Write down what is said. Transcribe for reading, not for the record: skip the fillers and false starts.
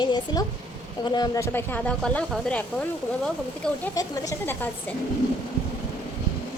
নিয়েছিল। এখন আমরা সবাই খাওয়া দাওয়া করলাম, খাওয়া দাওয়া এখন ঘুমাবো। ঘুম থেকে উঠে ফের তোমাদের সাথে দেখা হচ্ছে।